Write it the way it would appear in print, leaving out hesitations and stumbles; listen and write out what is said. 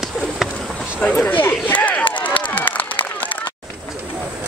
Yeah.